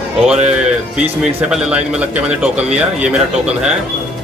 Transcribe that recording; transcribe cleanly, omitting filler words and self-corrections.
और 20 मिनट से पहले लाइन में लग के मैंने टोकन लिया। ये मेरा टोकन है।